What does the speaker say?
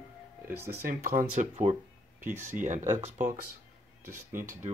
It's the same concept for PC and Xbox. Just need to do